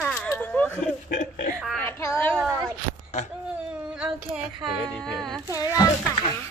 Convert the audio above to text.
ขอโทษ อืมโอเคค่ะ ถือดีถือดี เดี๋ยวรอก่อนนะ